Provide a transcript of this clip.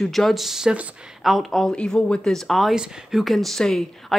To judge sifts out all evil with his eyes? Who can say, I